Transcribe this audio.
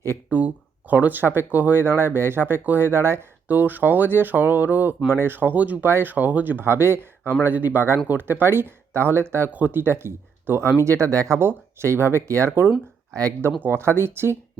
একটু খরচ সাপেক্ষ হয়ে দাঁড়ায়, ব্যয় সাপেক্ষ হয়ে দাঁড়ায়। তো সহজে মানে সহজ উপায়ে সহজভাবে আমরা যদি বাগান করতে পারি তাহলে তার ক্ষতিটা কী? তো আমি যেটা দেখাবো সেইভাবে কেয়ার করুন, একদম কথা দিচ্ছি।